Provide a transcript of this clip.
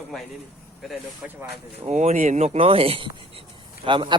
นกใหม่นี่นี่ก็ได้นกพระชวานเลย โอ้นี่นกน้อย ครับ.